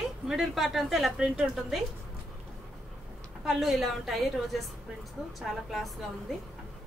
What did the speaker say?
Middle part అంతా ఇలా print ఉంటుంది. పళ్ళు ఇలా ఉంటాయి, రోజెస్ ప్రింట్స్, చాలా క్లాస్ గా ఉంది.